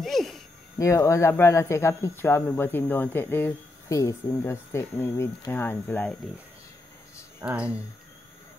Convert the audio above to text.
There was a brother take a picture of me, but him don't take the face, him just take me with my hands like this. And